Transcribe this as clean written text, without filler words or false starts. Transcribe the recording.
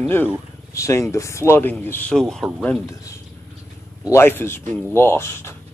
New saying the flooding is so horrendous. Life is being lost.